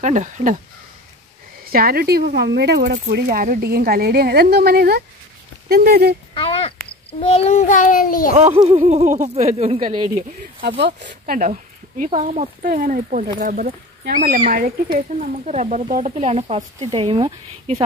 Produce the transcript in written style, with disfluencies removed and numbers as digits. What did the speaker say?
കണ്ടോ കണ്ടോ, ചാരുട്ടി ഇപ്പൊ മമ്മിയുടെ കൂടെ കൂടി ചാരുട്ടിക്കും കലേടിയും. ഇതെന്തോ മനെ ഇത്? ഇതെന്താ ഇത്? ഓ, ബലൂൺ കലേഡിയോ. അപ്പോൾ കണ്ടോ ഈ ഭാഗം മൊത്തം ഇങ്ങനെ ഇപ്പോൾ ഉണ്ട് റബ്ബർ. ഞാൻ പറഞ്ഞില്ലേ മഴയ്ക്ക് ശേഷം നമുക്ക് റബ്ബർ തോട്ടത്തിലാണ് ഫസ്റ്റ് ടൈം ഈ.